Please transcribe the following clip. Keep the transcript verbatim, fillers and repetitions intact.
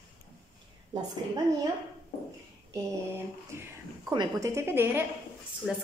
La scrivania e, come potete vedere, sulla